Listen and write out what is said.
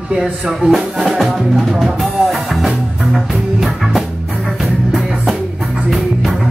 Pienso una nueva vida hoy. Ti, sí.